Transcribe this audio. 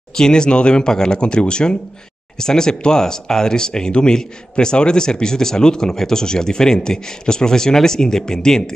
¿Quiénes no deben pagar la contribución? Están exceptuadas ADRES e Indumil, prestadores de servicios de salud con objeto social diferente, los profesionales independientes.